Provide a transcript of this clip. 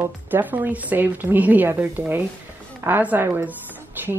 Definitely saved me the other day as I was